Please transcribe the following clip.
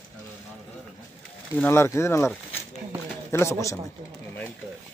இது நல்லாயிருக்கு, இது நல்லாயிருக்கு. இல்லை சுகசாமி.